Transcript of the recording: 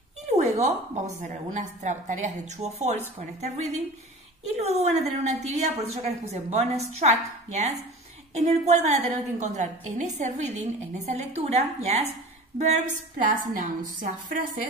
Y luego vamos a hacer algunas tareas de true o false con este reading. Y luego van a tener una actividad, por eso yo acá les puse bonus track, yes, en el cual van a tener que encontrar en ese reading, en esa lectura, yes, verbs plus nouns, o sea, frases.